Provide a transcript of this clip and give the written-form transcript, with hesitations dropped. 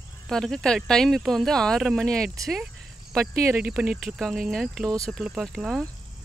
பாருங்கள், டைம் இப்போ வந்து 6:30 மணி ஆயிடுச்சு. பட்டியை ரெடி பண்ணிகிட்ருக்காங்க. இங்கே க்ளோஸ்அப்பில் பார்க்கலாம்.